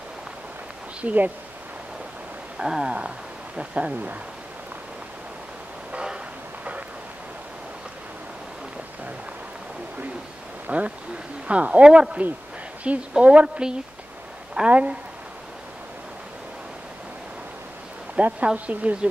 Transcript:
She gets prasanna. Prasanna. Huh? Over pleased. She's over pleased, and that's how she gives you.